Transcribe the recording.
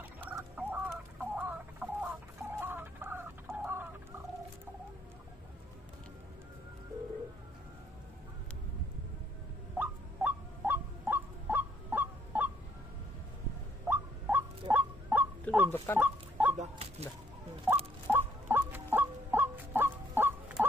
Itu belum tekan. Sudah. Udah.